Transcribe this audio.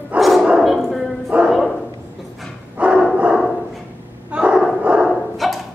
Number 4.